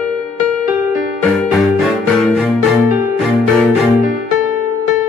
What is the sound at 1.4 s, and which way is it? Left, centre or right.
Music, centre.